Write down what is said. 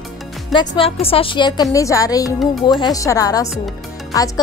Next मैं आपके साथ शेयर करने जा रही हूँ वो है शरारा सूट। आजकल।